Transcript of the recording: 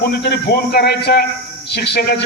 कोणीतरी फोन करायचा शिक्षकाची.